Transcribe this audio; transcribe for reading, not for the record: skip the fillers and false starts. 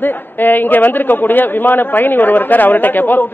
இங்கே வந்திருக்கக்கூடிய விமான பயணி ஒருவர் இருக்கார், அவர்கிட்ட கேட்போம்.